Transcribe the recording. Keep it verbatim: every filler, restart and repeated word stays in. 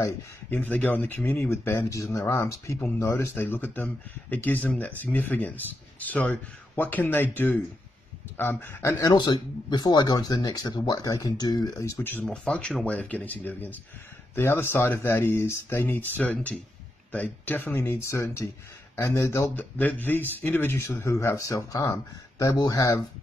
Even if they go in the community with bandages on their arms, people notice, they look at them, it gives them that significance. So what can they do? Um, and, and also, before I go into the next step of what they can do, is, which is a more functional way of getting significance, the other side of that is they need certainty. They definitely need certainty. And they'll, they'll, these individuals who have self-harm, they will have